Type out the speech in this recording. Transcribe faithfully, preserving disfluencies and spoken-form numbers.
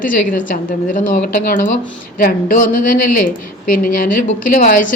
ചോദിക്കുന്നത്. ചന്ദ്രമതിയുടെ നോട്ടം കാണുമ്പോൾ രണ്ടും ഒന്ന് തന്നെയല്ലേ? പിന്നെ ഞാനൊരു ബുക്കിൽ വായിച്ചു.